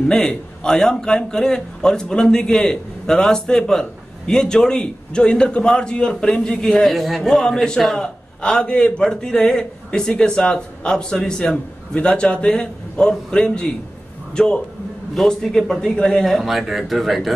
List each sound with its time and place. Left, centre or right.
0.1 s a man's voice: centre
16.3 s speech: centre